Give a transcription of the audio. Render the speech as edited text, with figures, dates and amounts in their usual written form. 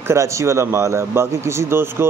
कराची वाला माल है। बाकी किसी दोस्त को।